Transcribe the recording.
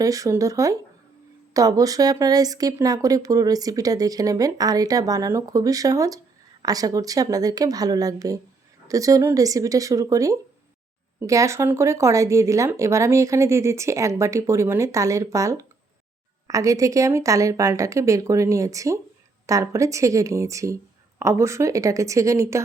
সুন্দর হয়। তো অবশ্যই আপনারা স্কিপ না করে পুরো রেসিপিটা দেখে নেবেন। আর এটা বানানো খুবই সহজ, আশা করছি আপনাদেরকে ভালো লাগবে। তো চলুন রেসিপিটা শুরু করি। গ্যাস অন করে কড়াই দিয়ে দিলাম। এবার আমি এখানে দিয়ে দিচ্ছি এক বাটি পরিমাণে তালের পাল। আগে থেকে আমি তালের পালটাকে বের করে নিয়েছি, তারপরে ছেঁকে নিয়েছি। অবশ্যই এটাকে ছেঁকে নিতে।